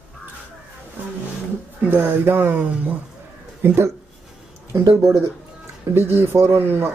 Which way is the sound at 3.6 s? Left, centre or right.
Right.